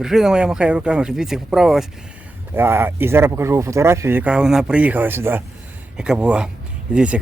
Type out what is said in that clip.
Дружина моя махає руками, що дивіться, як поправилась. І зараз покажу фотографію, яка вона приїхала сюди, яка була. І дивіться,